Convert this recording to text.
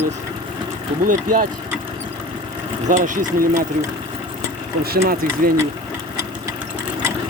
То були 5, зараз 6 мм товщина цих звенів.